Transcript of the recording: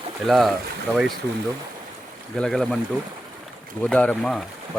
ఎలా ప్రవహిస్తూ ఉందో గలగలమంటూ గోదారమ్మ.